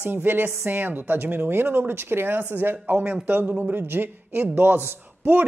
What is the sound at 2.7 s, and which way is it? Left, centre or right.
Speech, right.